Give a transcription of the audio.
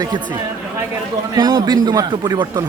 দেখেছি, কোনো বিন্দুমাত্র পরিবর্তন।